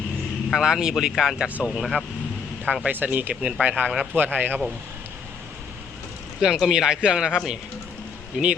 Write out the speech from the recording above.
ทางร้านมีบริการจัดส่งนะครับ ทางไปรษณีย์เก็บเงินปลายทางนะครับ ทั่วไทยครับผม เครื่องก็มีหลายเครื่องนะครับนี่ อยู่นี่